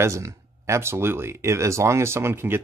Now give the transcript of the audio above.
Resin, absolutely. As long as someone can get